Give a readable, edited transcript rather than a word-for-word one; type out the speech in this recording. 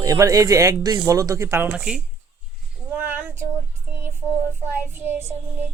এবার এই যে 1 2 বলো তো কি পারো নাকি? 1 2 3 4 5 6 7 8।